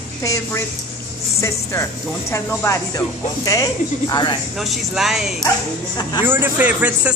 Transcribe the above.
Favorite sister. Don't tell nobody though, okay? All right. No, she's lying. You're the favorite sister.